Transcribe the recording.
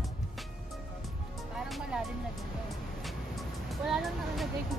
Parang malalim na dito. Wala lang nakalagay kung